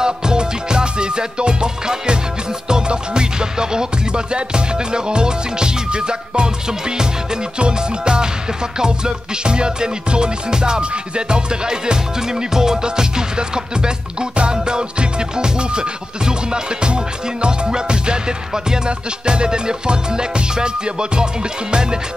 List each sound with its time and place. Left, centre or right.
0.0 s music: right
7.5 s music: right